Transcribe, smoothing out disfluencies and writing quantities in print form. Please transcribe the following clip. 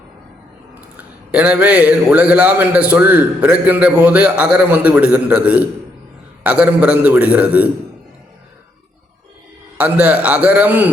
எனவே உலகெலாம் என்ற சொல் பிறக்கின்ற போது அகரம் வந்து விடுகின்றது, அகரம் பிறந்து விடுகிறது. அந்த அகரம்